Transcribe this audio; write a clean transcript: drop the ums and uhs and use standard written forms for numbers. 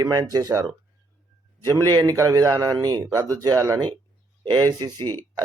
Demand చేశారు. జమిలీ ఎన్నికల విధానాన్ని రద్దు చేయాలని ఏఐసిసి.